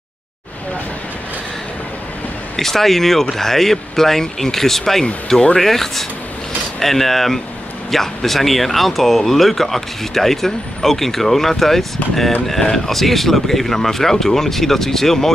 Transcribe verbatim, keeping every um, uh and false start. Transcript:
Ik sta hier nu op het Heijenplein in Krispijn, Dordrecht. En uh, ja, er zijn hier een aantal leuke activiteiten, ook in coronatijd. En uh, als eerste loop ik even naar mijn vrouw toe, want ik zie dat ze iets heel moois